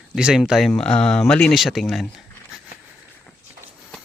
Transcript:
The same time, malinis siya tingnan.